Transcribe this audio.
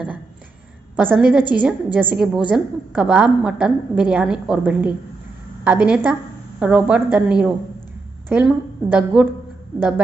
पसंदीदा चीज़ें जैसे कि भोजन, कबाब, मटन, बिरयानी और भिंडी। अभिनेता Robert De Niro. Film the good the.